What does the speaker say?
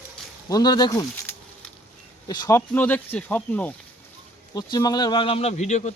বন্ধুরা দেখুন, এ স্বপ্ন দেখছে, স্বপ্ন। পশ্চিমবাংলার বাংলা আমরা ভিডিও করতে।